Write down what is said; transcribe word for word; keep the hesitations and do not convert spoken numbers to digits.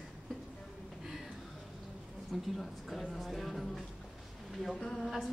Continuați, că asta e. Eu.